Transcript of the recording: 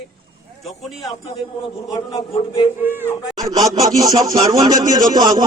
যখনই আপনাদের কোনো দুর্ঘটনা ঘটবে, আর বাদ বাকি সব কার্বন জাতীয় যত আগুন।